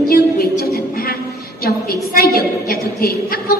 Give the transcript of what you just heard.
Dân huyện Châu Thành A trong việc xây dựng và thực hiện các phong.